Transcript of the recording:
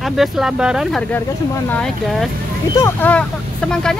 Habis Lebaran harga-harga semua naik, guys. Itu semangkanya.